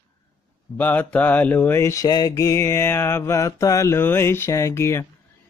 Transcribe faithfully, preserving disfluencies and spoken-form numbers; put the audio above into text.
بطل وشجيع، بطل وشجيع.